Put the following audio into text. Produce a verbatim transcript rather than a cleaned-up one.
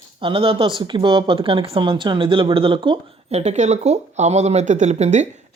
అన్నదాత సుఖీభవ పథకానికి సంబంధించిన నిధుల విడుదలకు ఎటకేలకు ఆమోదం అయితే తెలిపింది.